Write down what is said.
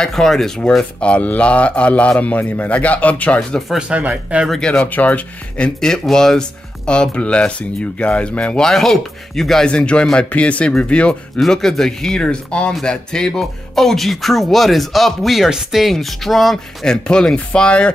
That card is worth a lot of money, man. I got upcharged. It's the first time I ever get upcharged, and it was a blessing, you guys, man. Well, I hope you guys enjoy my PSA reveal. Look at the heaters on that table. OG crew, what is up? We are staying strong and pulling fire.